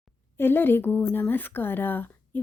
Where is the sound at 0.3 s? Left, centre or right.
Left.